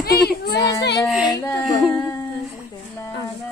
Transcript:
La la la.